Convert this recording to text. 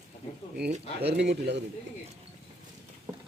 बरणी मोठी लागत होती.